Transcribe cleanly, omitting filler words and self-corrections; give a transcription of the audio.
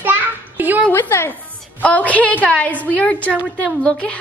You are with us. Okay, guys, we are done with them. Look at